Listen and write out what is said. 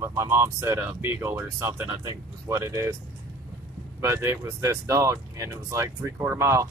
But my mom said a beagle or something, I think was what it is. But it was this dog, and it was like 3/4 mile.